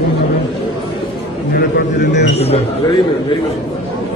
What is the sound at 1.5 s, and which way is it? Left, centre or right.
Speech, left.